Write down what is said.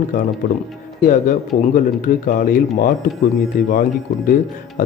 காணப்படும். பொங்கல் அன்று காலையில் மாட்டு கோமியத்தை வாங்கி கொண்டு.